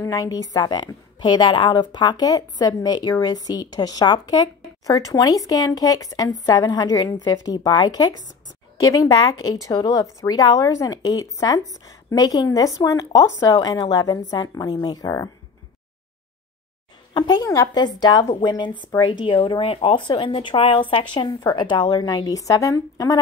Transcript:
$2.97. Pay that out of pocket, submit your receipt to Shopkick for 20 scan kicks and 750 buy kicks, giving back a total of $3.08, making this one also an 11-cent moneymaker. I'm picking up this Dove Women's Spray Deodorant, also in the trial section, for $1.97. I'm going to